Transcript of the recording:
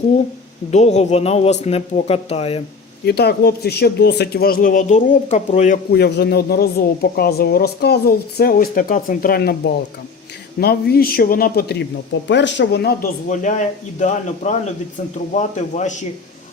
Довго вона у вас не покатає. І так, хлопці, ще досить важлива доробка, про яку я вже неодноразово показував і розказував, це ось така центральна балка. Навіщо вона потрібна? По-перше, вона дозволяє ідеально правильно відцентрувати ваші